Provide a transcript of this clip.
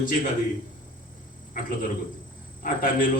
నుంచి అది అట్లా జరుగుద్ది. ఆ టన్నెల్.